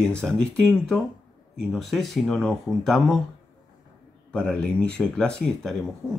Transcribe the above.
Piensan distinto y no sé si no nos juntamos para el inicio de clase y estaremos juntos.